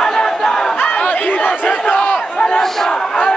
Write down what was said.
Antifascista!